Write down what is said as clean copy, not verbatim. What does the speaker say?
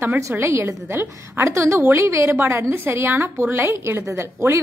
தமிழ் சொல்லை எழுதுதல். அடுத்து வந்து ஒளி வேறுபாடு அறிந்து சரியான பொருளை எழுதுதல். ஒளி